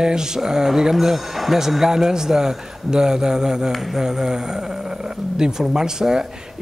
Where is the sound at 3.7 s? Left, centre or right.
Centre.